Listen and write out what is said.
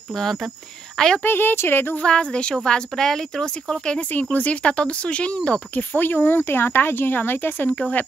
Planta. Aí eu peguei, tirei do vaso, deixei o vaso pra ela e trouxe e coloquei nesse. Inclusive tá todo sujo ainda, ó, porque foi ontem, à tardinha, já anoitecendo, que eu